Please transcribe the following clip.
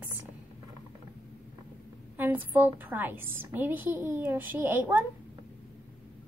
And it's full price. Maybe he or she ate one?